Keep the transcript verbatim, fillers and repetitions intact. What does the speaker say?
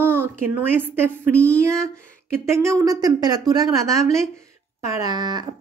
Que no esté fría, que tenga una temperatura agradable para,